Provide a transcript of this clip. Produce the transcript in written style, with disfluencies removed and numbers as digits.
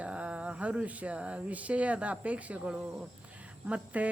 ಹರುಷ, ವಿಷಯದ ಅಪೇಕ್ಷೆಗಳು ಮತ್ತು.